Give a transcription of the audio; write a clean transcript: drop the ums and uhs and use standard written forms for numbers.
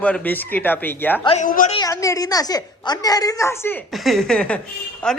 Biscuit આપી ગયા. અરે ઉભો રહી, અનેરીના છે, અનેરીના છે.